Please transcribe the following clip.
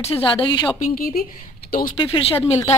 से ज़्यादा की शॉपिंग की थी तो उस पर फिर शायद मिलता है।